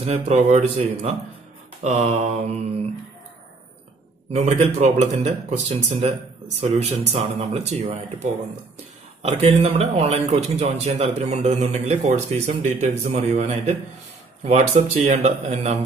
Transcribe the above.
Provide ചെയ്യുന്ന numerical പ്രോബ്ലത്തിന്റെ ക്വസ്റ്റ്യൻസിന്റെ solutions ആണ് നമ്മൾ ചെയ്യുവാനായിട്ട് പോകുന്നത്. ആർക്കെങ്കിലും നമ്മുടെ online coaching join ചെയ്യാൻ താല്പര്യമുണ്ട് എന്നുണ്ടെങ്കിൽ കോഴ്സ് ഫീസും ഡീറ്റെയിൽസും അറിയുവാനായിട്ട് വാട്സപ്പ് ചെയ്യേണ്ട നമ്പർ.